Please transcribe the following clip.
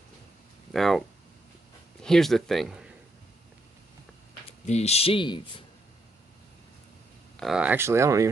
Now, here's the thing. The sheath. Actually, I don't even